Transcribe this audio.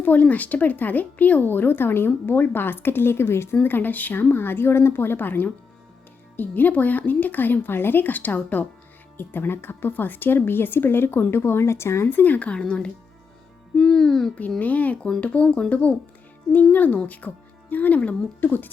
പോലും നഷ്ടപ്പെടുത്താതെ പ്രിയ ഓരോ തവണയും ബോൾ ബാസ്ക്കറ്റിലേക്ക് വീഴ്ത്തുന്നത് കണ്ട ശ്യാം ആദിയോടെന്ന പോലെ പറഞ്ഞു, ഇങ്ങനെ പോയാൽ നിന്റെ കാര്യം വളരെ കഷ്ടാവട്ടോ. ഇത്തവണ cup first year BSc പിള്ളേർ കൊണ്ടുപോകാനുള്ള ചാൻസ് ഞാൻ കാണുന്നുണ്ട്. പിന്നെ കൊണ്ടുപോകും കൊണ്ടുപോകും, നിങ്ങൾ നോക്കിക്കോ, ഞാനവളെ മുട്ടുകുത്തി.